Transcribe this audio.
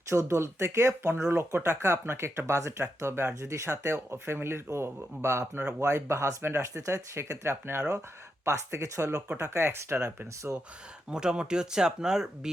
14 থেকে 15 লক্ষ টাকা আপনাকে একটা বাজেট রাখতে হবে। আর যদি সাথে ফ্যামিলির বা আপনার ওয়াইফ বা হাজব্যান্ড আসতে চায়, সেক্ষেত্রে আপনি আরও 5 থেকে 6 লক্ষ টাকা এক্সট্রা রাখবেন। সো মোটামুটি হচ্ছে আপনার।